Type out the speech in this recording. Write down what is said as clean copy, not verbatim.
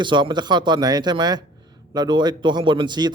ที่สองมันจะเข้าตอนไหนใช่ไหม เราดูไอ้ตัวข้างบนมันชี้